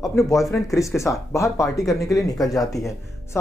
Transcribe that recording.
अपने boyfriend Chris के साथ बाहर पार्टी करने के लिए निकल जाती है।